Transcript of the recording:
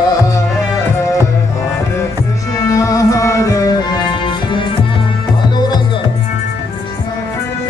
Hare Krishna, Hare Krishna, Gauranga. Krishna.